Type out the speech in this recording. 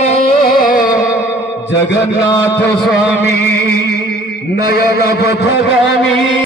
ଜଗନ୍ନାଥ ସ୍ୱାମୀ ନୟନ ପଥଗାମୀ।